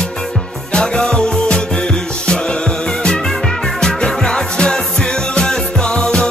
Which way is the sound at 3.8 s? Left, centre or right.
Centre.